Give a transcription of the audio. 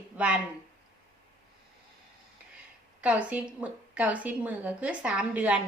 วัน 90 มื้อ 90 มื้อก็คือ 3 เดือน